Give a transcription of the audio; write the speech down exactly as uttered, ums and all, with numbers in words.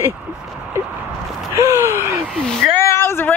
Girl, I was ready.